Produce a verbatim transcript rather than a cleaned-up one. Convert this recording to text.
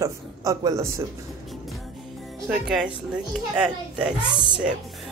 Of Ogbono soup. So guys, look at that soup.